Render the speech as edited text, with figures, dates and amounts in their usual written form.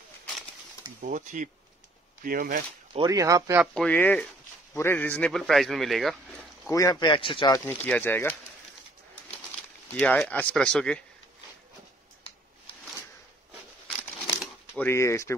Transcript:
बहुत ही प्रीमियम है। और यहाँ पे आपको ये पूरे रीजनेबल प्राइस में मिलेगा, कोई यहाँ पे एक्स्ट्रा चार्ज नहीं किया जाएगा। ये आए एस्प्रेसो के, और ये इस पे।